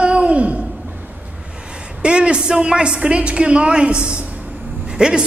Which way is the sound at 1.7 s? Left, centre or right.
Centre.